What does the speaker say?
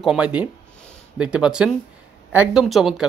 কমাই দিই, দেখতে পাচ্ছেন একদম চমৎকার।